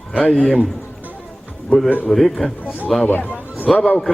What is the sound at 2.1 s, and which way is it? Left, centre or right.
Speech, centre.